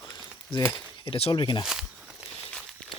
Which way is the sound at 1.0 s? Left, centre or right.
Left.